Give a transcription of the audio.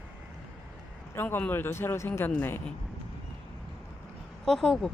이런 건물도 새로 생겼네. 호호국.